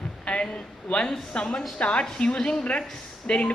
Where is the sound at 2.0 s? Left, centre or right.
Left.